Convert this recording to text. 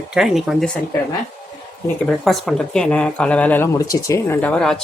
இன்றைக்கி வந்து சனிக்கிழமை. இன்றைக்கி பிரேக்ஃபாஸ்ட் பண்ணுறதுக்கு என்ன காலை வேலையெல்லாம் முடிச்சிச்சு. 2 ஹவர் ஆச்சு.